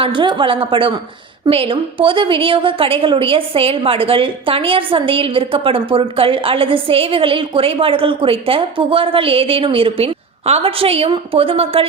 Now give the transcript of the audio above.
சான்று வழங்கப்படும். மேலும் பொது விநியோக கடைகளுடைய செயல்பாடுகள், தனியார் சந்தையில் விற்கப்படும் பொருட்கள் அல்லது சேவைகளில் குறைபாடுகள் குறித்த புகார்கள் ஏதேனும் இருப்பின் அவற்றையும் பொதுமக்கள்.